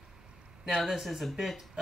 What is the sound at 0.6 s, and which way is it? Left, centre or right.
Speech, centre.